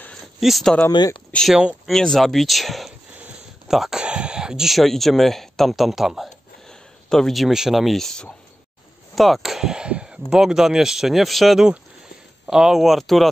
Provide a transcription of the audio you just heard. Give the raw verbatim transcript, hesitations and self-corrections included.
I staramy się nie zabić. Tak, dzisiaj idziemy tam, tam, tam. To widzimy się na miejscu. Tak, Bogdan jeszcze nie wszedł, a u Artura.